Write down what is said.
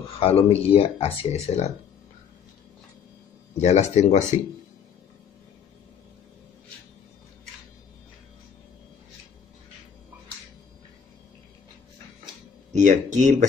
Jalo mi guía hacia ese lado. Ya las tengo así. Y aquí